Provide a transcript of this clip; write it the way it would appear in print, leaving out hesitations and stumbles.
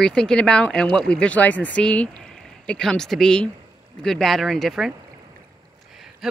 We're thinking about and what we visualize and see, it comes to be, good, bad, or indifferent.